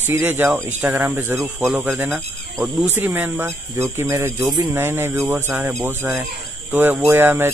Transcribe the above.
सीधे जाओ इंस्टाग्राम पे ज़रूर फॉलो कर देना। और दूसरी मेन बात जो कि मेरे जो भी नए नए व्यूवर्स आ रहे हैं बहुत सारे, तो वो यार मेरे।